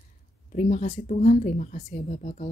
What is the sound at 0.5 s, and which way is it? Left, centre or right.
Speech, left.